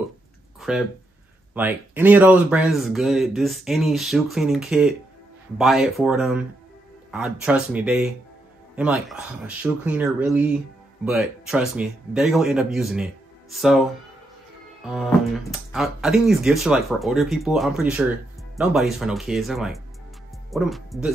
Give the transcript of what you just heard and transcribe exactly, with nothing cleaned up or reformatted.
Crep, like any of those brands is good. This any shoe cleaning kit, buy it for them. I trust me, they, I'm like, oh, a shoe cleaner, really? But trust me, they're gonna end up using it. So, um, I, I think these gifts are like for older people. I'm pretty sure nobody's for no kids. I'm like, what am this?